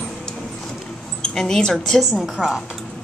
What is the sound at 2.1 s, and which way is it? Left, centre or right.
Speech, centre.